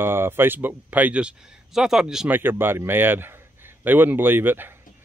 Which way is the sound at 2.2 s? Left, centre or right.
Right.